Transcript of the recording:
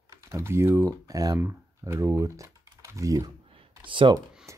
View m root view. So.